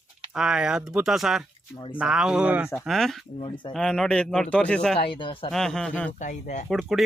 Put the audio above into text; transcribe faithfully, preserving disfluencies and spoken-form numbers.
ಆ ಅದ್ಭುತ ಸರ್. ನಾವು ನೋಡಿ ಸರ್, ಇಲ್ಲಿ ನೋಡಿ ಸರ್, ಹಾ? ಇಲ್ಲಿ ನೋಡಿ ಸರ್. ಹಾ, ನೋಡಿ ನೋಡಿ ತೋರಿಸಿ ಸರ್. ಕಾಯಿ ಇದೆ ಸರ್. ಹಾ, ಹಾ, ಹಾ. ಕಾಯಿ ಇದೆ. ಕುಡ್ ಕುಡಿ.